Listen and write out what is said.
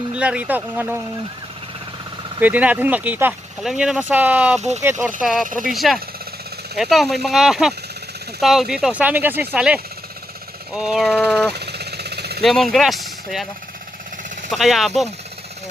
Nila rito kung anong pwede natin makita. Alam niyo naman sa bukid or sa probinsya. Eto, may mga ang tawag dito. Sa amin kasi sale or lemongrass. Ayan o. Pakayabong.